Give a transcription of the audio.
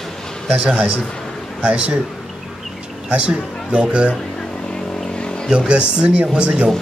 但是还是有个思念，或是有。